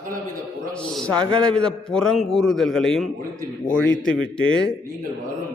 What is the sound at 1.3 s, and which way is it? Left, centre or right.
A man's voice, centre.